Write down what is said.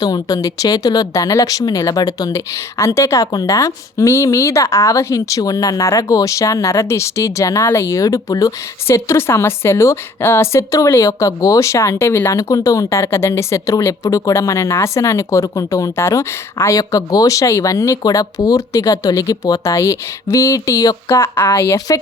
ఉంటుంది. చేతిలో ధనలక్ష్మి నిలబడుతుంది. అంతేకాకుండా మీ మీద ఆవహించి ఉన్న నరఘోష, నరదిష్టి, జనాల ఏడుపులు, శత్రు సమస్యలు, శత్రువుల యొక్క ఘోష, అంటే వీళ్ళు అనుకుంటూ ఉంటారు కదండి, శత్రువులు ఎప్పుడు కూడా మన నాశనాన్ని కోరుకుంటూ ఉంటారు. ఆ యొక్క ఘోష ఇవన్నీ కూడా పూర్తిగా తొలగిపోతాయి. వీటి యొక్క ఆ ఎఫెక్ట్.